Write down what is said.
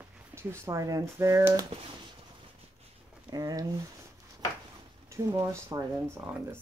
Two slide ends there, and two more slide ends on this.